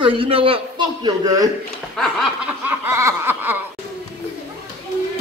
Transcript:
You know what? Fuck your game.